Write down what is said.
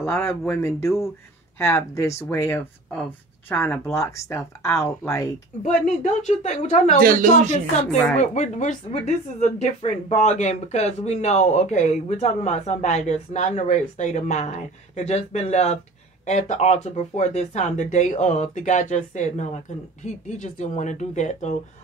A lot of women do have this way of trying to block stuff out, like. But Neek, don't you think? Which I know we're talking something. Right. This is a different ball game because we know, okay, we're talking about somebody that's not in the right state of mind, that just been left at the altar before this time, the day of. The guy just said, no, I couldn't. He just didn't want to do that though.